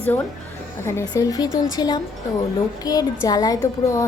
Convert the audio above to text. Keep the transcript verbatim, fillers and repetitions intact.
Zone, ওখানে selfie তুলছিলাম। তো লোকের জ্বালায় তো পুরো।